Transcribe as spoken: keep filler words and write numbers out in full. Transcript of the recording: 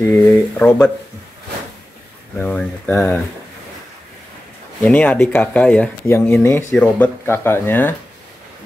Si Robert namanya. Nah, ini adik kakak ya. Yang ini si Robert kakaknya.